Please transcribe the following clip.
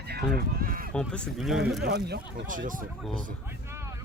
방금 패스 민영이 아니냐? 어, 지렸어. 어.